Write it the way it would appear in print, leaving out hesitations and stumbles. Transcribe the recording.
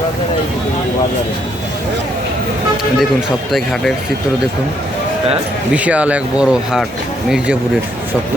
দেখুন সাপ্তাহিক হাটের চিত্র দেখুন, বিশাল এক বড় হাট মির্জাপুরের।